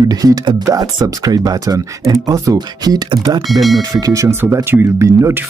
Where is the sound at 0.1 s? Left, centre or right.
Right.